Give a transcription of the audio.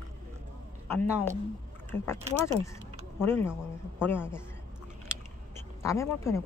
안 나옴. 그러니까 쪼라져 있어. 버리려고 해서 버려야겠어요. 남의 볼펜을.